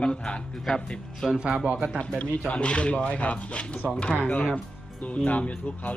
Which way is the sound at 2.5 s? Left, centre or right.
Left.